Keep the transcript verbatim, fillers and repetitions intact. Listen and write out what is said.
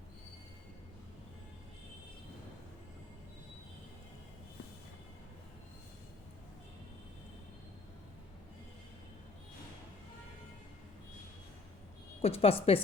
కొంచెం పసుపు.